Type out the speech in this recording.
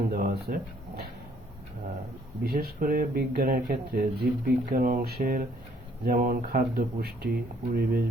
দেওয়া আছে। বিশেষ করে বিজ্ঞানের ক্ষেত্রে জীববিজ্ঞান অংশের যেমন খাদ্য পুষ্টি, পরিবেশ।